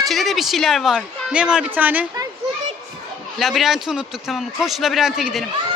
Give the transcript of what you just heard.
Bahçede de bir şeyler var. Ne var bir tane? Labirenti unuttuk, tamam mı? Koş labirente gidelim.